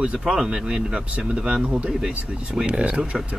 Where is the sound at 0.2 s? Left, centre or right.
Centre.